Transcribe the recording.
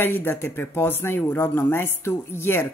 Da te prepoznaju u rodnom mestu, jer